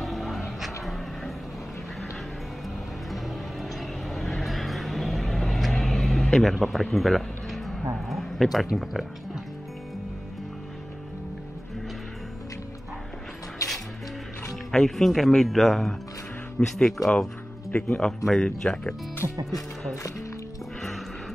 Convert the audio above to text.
Eh, meron pa parking pala. May parking pa pala. I think I made the mistake of taking off my jacket.